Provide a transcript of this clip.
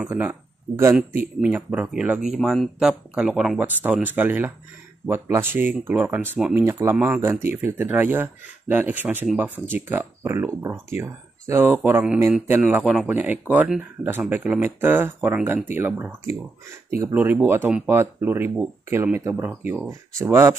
Kena ganti minyak bro. Lagi mantap kalau korang buat setahun sekali lah. Buat flushing, keluarkan semua minyak lama, ganti filter dryer dan expansion valve jika perlu bro. So korang maintain lah korang punya aircon, dah sampai kilometer, korang ganti lah bro. 30,000 atau 40,000 kilometer bro. Sebab